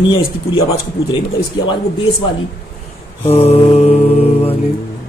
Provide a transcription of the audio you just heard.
इसकी पूरी आवाज को पूछ रही, मतलब इसकी आवाज वो बेस वाली।